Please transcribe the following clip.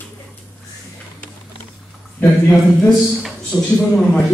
Οι αθλητές στο ξύφασμα.